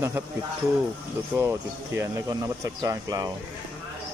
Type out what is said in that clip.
นะครับจุดธูปแล้วก็จุดเทียนแล้วก็นมัสการกล่าว